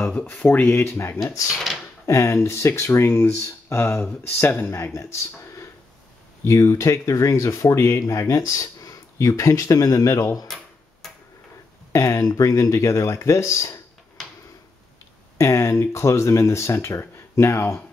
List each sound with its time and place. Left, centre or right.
0.0 s speech: centre
0.5 s speech: left
1.5 s speech: centre
2.0 s speech: left
8.0 s speech: left
11.9 s speech: left
15.3 s speech: left